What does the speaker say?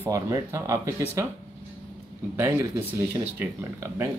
Format था आपके किसका, bank reconciliation statement का। बैंक।